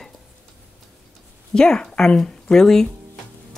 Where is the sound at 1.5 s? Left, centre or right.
Centre.